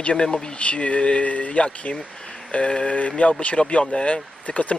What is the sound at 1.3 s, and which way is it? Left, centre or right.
Speech, left.